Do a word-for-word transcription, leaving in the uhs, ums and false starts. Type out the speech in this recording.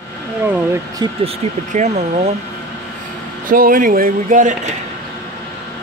I don't know, they keep this stupid camera rolling. So anyway, we got it.